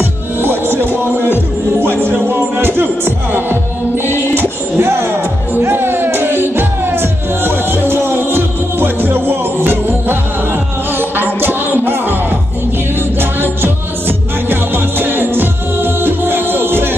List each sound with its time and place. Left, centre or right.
0.0 s music: right